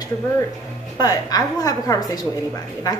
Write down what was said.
Extrovert, but I will have a conversation with anybody, and I